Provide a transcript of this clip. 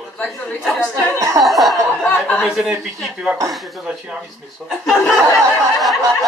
Tak to bych chtěla. Neomezené pití piva, konečně to začíná mít smysl.